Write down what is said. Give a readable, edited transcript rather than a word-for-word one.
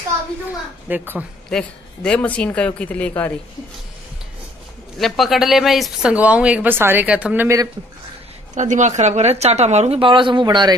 देखो, देख, दे मशीन का यो कित लेकर आ रही। ले पकड़ ले, मैं इस संगवाऊं एक बार सारे का, थमने मेरे इतना दिमाग खराब कर रहा है, चाटा मारूंगी, बावला सा मुंह बना रहा है।